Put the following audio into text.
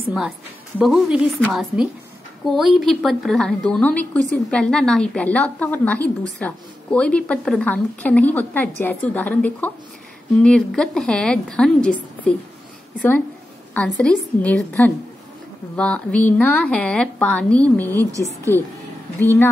समास। बहुव्रीहि समास में कोई भी पद प्रधान है, दोनों में किसी पहला ना ही पहला होता और ना ही दूसरा, कोई भी पद प्रधान मुख्य नहीं होता। जैसे उदाहरण देखो, निर्गत है धन जिससे, इसमें आंसर is निर्धन। वीणा है पानी में जिसके, वीणा।